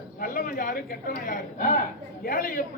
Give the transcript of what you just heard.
நல்லவன் யாரு, கெட்டவன் யாரு, ஏழை எப்படி.